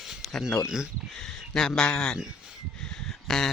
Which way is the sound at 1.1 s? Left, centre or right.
Centre.